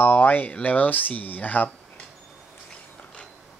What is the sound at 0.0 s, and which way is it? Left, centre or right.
Speech, left.